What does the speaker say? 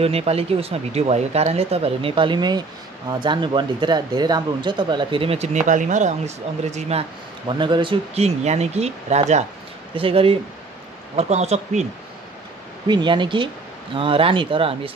यो नेपालीकै उसमा भिडियो भएको कारणले तपाईँहरू नेपालीमै जान्नुभयो भने धेरै धेरै राम्रो हुन्छ। तपाईँहरूलाई फेरि म एकचोटि नेपालीमा र अङ्ग्रेजीमा भन्न गइरहेको छु। किङ यानि कि राजा। त्यसै गरी अर्को आउँछ क्विन। क्विन यानि कि रानी, तर हामी।